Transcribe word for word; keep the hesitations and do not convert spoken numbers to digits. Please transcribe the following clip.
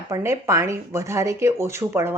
આપણને પાણી વધારે કે ઓછું પડવા.